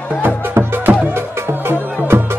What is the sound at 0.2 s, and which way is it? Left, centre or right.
Music, right.